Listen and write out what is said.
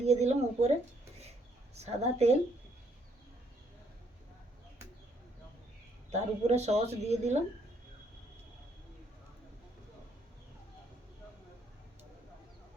দিয়ে দিলাম উপরে সাদা তেল, তার উপরে সস দিয়ে দিলাম।